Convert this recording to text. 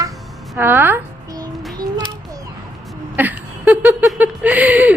हाँ।